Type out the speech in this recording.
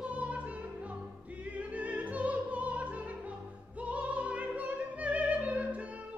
Buttercup, dear little Buttercup, though I could never tell.